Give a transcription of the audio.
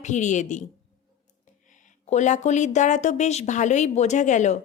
ফিরিয়ে দিই। কোলাকুলির দ্বারা তো বেশ ভালোই বোঝা গেল।